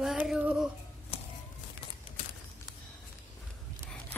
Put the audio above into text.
Baru.